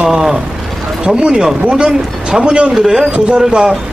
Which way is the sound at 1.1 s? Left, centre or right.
Right.